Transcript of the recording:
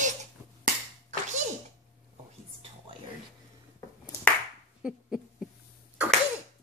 Go get it. Oh, he's tired. Go get it.